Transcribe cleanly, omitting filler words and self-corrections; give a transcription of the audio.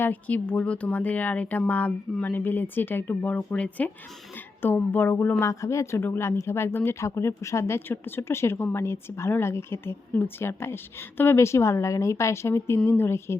আর কি বলবো তোমাদের। আর এটা মা মানে বেলেছে, এটা একটু বড় করেছে, তো বড়গুলো মা খাবে আর ছোটোগুলো আমি খাবো। একদম যে ঠাকুরের প্রসাদ দেয় ছোট্ট ছোট্ট সেরকম বানিয়েছি, ভালো লাগে খেতে লুচি আর পায়েস। তবে বেশি ভালো লাগে না। এই পায়েস আমি 3 দিন ধরে খেয়েছি।